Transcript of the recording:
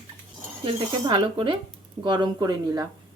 তেলটাকে ভালো করে গরম করে নিলাম।